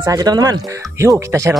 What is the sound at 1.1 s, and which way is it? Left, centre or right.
Speech, right.